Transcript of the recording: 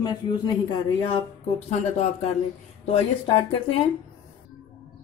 मैं यूज़ नहीं कर रही, आपको पसंद है तो आप कर लें। तो आइए स्टार्ट करते हैं।